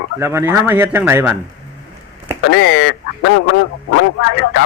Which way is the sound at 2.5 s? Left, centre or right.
Left.